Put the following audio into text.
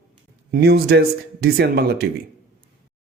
News desk, DCN Bangla TV.